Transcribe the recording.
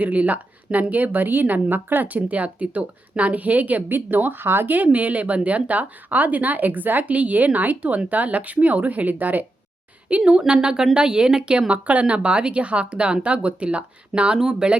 ಇರಲಿಲ್ಲ. ನನಗೆ ಬರೀ ನನ್ನ ಮಕ್ಕಳ ಚಿಂತೆ ಆಗ್ತಿತ್ತು. ನಾನು ಹೇಗೆ ಬಿದ್ನೋ ಹಾಗೇ ಮೇಲೆ ಬಂದೆ ಅಂತ ಆ ದಿನ ಎಕ್ಸಾಕ್ಟ್ಲಿ ಏನಾಯಿತು ಅಂತ ಲಕ್ಷ್ಮಿ ಅವರು ಹೇಳಿದ್ದಾರೆ. ಇನ್ನು ನನ್ನ ಗಂಡ ಏನಕ್ಕೆ ಮಕ್ಕಳನ್ನ ಬಾವಿಗೆ ಹಾಕ್ದ ಅಂತ ಗೊತ್ತಿಲ್ಲ. ನಾನು ಬೆಳಗ್ಗೆ.